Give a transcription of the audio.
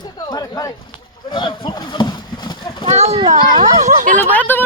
আল্লাহ। এলো এত।